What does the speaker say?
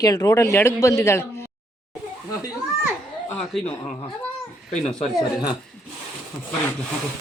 ಕೇಳಿ ರೋಡಲ್ಲಿ ಎಡಗ್ ಬಂದಿದ್ದಾಳೆ. ಹಾಂ, ಕೈ ನೋವು. ಹಾಂ ಹಾಂ, ಕೈ ನೋವು, ಸಾರಿ ಸಾರಿ. ಹಾಂ, ಬನ್ನಿ ಮಕ್ಳೇ.